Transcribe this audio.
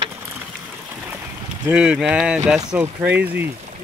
Dude, man, that's so crazy.